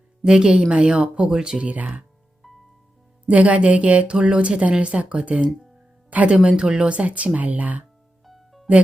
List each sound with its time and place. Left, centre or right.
0.3 s a woman's voice: centre
3.2 s a woman's voice: right
8.2 s music: centre